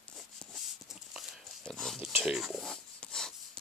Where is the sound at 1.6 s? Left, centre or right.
Centre.